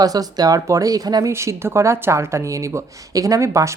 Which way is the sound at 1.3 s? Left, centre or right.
Right.